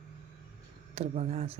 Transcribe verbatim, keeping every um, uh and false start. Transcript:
तर बघा, असा.